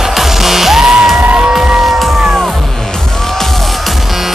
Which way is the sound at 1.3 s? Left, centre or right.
Centre.